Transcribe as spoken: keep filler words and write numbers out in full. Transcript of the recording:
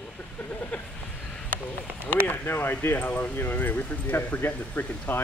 Cool. Cool. We had no idea how long, you know what I mean? We kept forgetting the freaking time.